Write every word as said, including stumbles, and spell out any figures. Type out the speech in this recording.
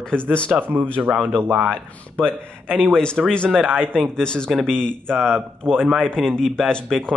Because this stuff moves around a lot. But anyways, the reason that I think this is gonna be, uh, well, in my opinion, the best Bitcoin